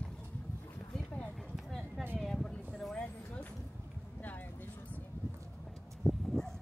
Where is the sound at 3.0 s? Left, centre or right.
Left.